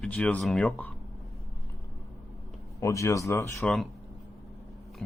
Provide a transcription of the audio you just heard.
Bir cihazım yok. O cihazla şu an.